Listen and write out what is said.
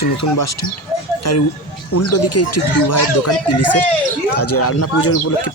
নতুন bus stand, তার উল্টো দিকে ঠিক দু ভাইয়ের দোকান ইলিশের। আজ রান্না পুজোর উপলক্ষে।